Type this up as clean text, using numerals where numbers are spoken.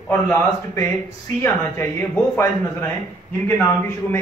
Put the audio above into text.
और लास्ट पे C आना चाहिए, वो फाइल्स नजर आए जिनके नाम के शुरू में।